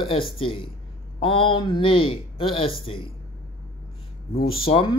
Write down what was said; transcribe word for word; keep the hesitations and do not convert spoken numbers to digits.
S T. On est E S T. Nous sommes.